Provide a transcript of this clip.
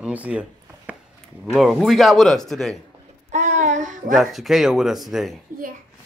Let me see her. Laura, who we got with us today? We got Chakeo with us today. Yeah.